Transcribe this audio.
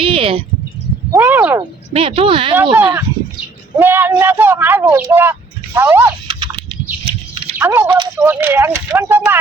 แม่โทรหาลูกน่ะ แม่โทรหาลูกอยู่ว่า เฒ่า อันมาเบิ่งตัวนี้ อันมันจะมา